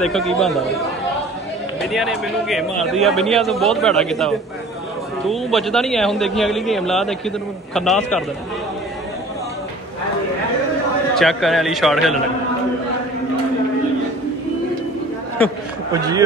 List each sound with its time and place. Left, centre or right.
0.0 s a man's voice: centre
1.8 s a man's voice: centre
11.1 s a man's voice: centre